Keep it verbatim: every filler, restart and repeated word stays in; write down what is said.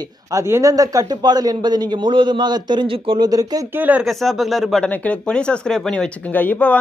அது எந்தெந்த கட்டுப்பாடுகள் என்பதை நீங்கள் முழுவதுமாக தெரிஞ்சு கொள்வதற்கு கீழே இருக்க சிவப்பு கலர் பட்டனை கிளிக் பண்ணி சப்ஸ்கிரைப் பண்ணி வச்சுக்கோங்க. இப்போ.